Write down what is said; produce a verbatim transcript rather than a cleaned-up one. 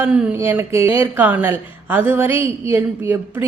எனக்கு நேர்காணல். அதுவரை என் எப்படி.